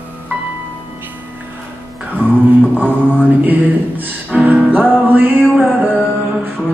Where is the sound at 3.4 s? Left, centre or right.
Right.